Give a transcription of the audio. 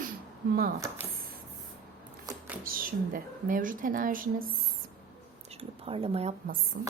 Mat. Şimdi mevcut enerjiniz şöyle parlama yapmasın.